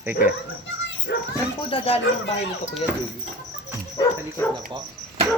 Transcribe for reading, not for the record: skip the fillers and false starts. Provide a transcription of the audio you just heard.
Kay kuya. Saan po dadali yung bahay nito, Kuya Jay? Sa likod na po.